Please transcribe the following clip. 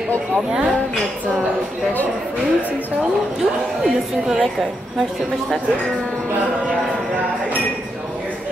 Ook andere met passion fruit en zo. Oeh, dat vind ik wel lekker. Waar staat die?